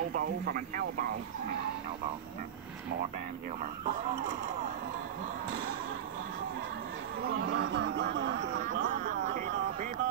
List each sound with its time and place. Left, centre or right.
0.1 s speech: right
7.5 s speech: right